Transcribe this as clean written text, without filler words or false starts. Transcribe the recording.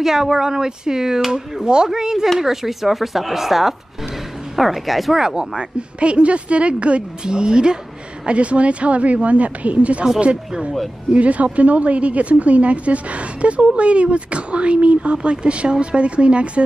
Yeah, we're on our way to Walgreens and the grocery store for supper stuff. All right, guys, we're at Walmart. Peyton just did a good deed. I just want to tell everyone that Peyton just helped it. Pure wood. You just helped an old lady get some Kleenexes. This old lady was climbing up like the shelves by the Kleenexes.